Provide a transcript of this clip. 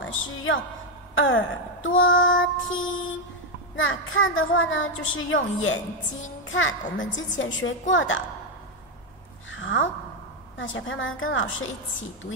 们是用耳朵听。那看的话呢，就是用眼睛看，我们之前学过的。好，那小朋友们跟老师一起读。